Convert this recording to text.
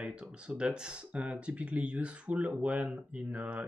So that's typically useful when in